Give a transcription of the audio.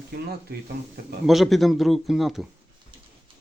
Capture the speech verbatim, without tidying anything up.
Кімнату і там питати. Може, підемо в другу кімнату?